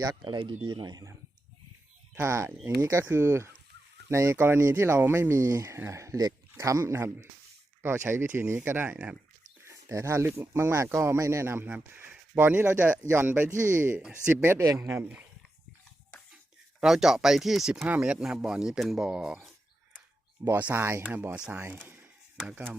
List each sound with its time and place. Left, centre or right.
0.3 s speech: right
2.2 s speech: right
4.4 s speech: right
9.6 s speech: right
13.5 s speech: right
16.8 s speech: centre
17.8 s speech: centre
20.6 s speech: right
21.3 s speech: centre